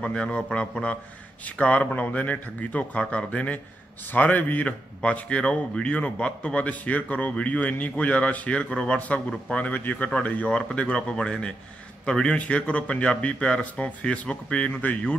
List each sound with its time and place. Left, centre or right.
0.0 s a man's voice: centre